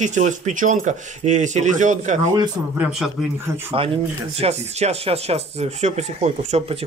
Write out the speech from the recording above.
Чистилась печенка и селезенка. На улицу прям сейчас бы я не хочу. А, не, сейчас, все потихоньку, все потихоньку.